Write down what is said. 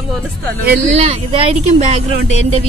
എല്ലാം ഇതായിരിക്കും ബാക്ക്ഗ്രൗണ്ട് എന്റെ.